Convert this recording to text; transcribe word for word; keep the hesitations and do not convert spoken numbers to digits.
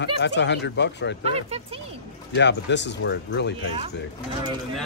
That's a hundred bucks right there. I had fifteen. Yeah, but this is where it really pays big. No, then.